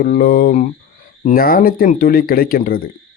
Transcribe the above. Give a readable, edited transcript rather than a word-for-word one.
உள்ளோம். ஞானத்தின் துளி கிடைக்கின்றது.